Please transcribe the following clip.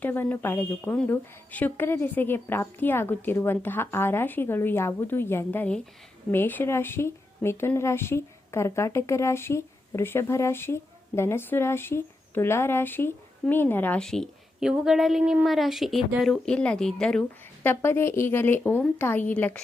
ಅದೃಷ್ಟವನ್ನು ಪಡೆದುಕೊಂಡು ಶುಕ್ರ ದೆಸೆಗೆ ಪ್ರಾಪ್ತಿಯಾಗುತ್ತಿರುವಂತಹ ಆ ರಾಶಿಗಳು ಯಾವುದು ಎಂದರೆ ಮೇಷರಾಶಿ, ಮಿಥುನ ರಾಶಿ, ಕರ್ಕಾಟಕ ರಾಶಿ, ವೃಷಭ ರಾಶಿ, ಧನಸ್ಸು ರಾಶಿ, ತುಲಾ ರಾಶಿ, ಮೀನರಾಶಿ. ಇವುಗಳಲ್ಲಿ ನಿಮ್ಮ ರಾಶಿ ಇದ್ದರೂ ಇಲ್ಲದಿದ್ದರೂ ತಪ್ಪದೇ ಈಗಲೇ ಓಂ ತಾಯಿ ಲಕ್ಷ್ಮೀ.